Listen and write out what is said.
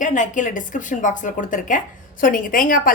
நான் கீழே டிஸ்கிரிப்ஷன் பாக்ஸில் கொடுத்துருக்கேன். ஸோ நீங்கள் தேங்காய் பால்.